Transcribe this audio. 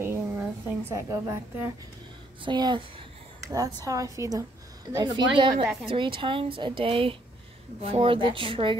Eating the things that go back there. So yeah, that's how I feed them. I feed them 3 times a day for the trigger.